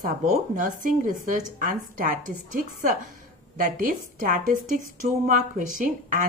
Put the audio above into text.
About nursing research and statistics, that is statistics 2 mark question.